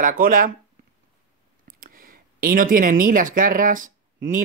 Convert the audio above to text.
La cola. Y no tiene ni las garras ni